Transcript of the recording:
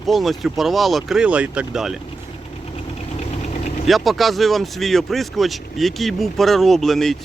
Повністю порвало крила і так далі. Я показую вам свій оприскувач, який був перероблений.